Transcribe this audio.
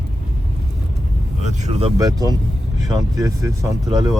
Evet, şurada beton şantiyesi, santrali var.